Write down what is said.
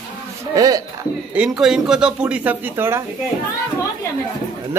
ए, इनको दो पूड़ी सब्जी थोड़ा।